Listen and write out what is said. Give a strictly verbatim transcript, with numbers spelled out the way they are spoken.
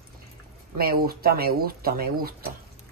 Me gusta, me gusta, me gusta.